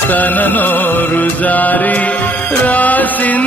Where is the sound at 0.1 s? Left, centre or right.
Left.